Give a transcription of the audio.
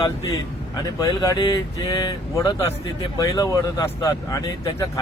चालते आणि बैलगाडी जे ओढत असते ते बैल ओढत असतात आणि त्याच्या.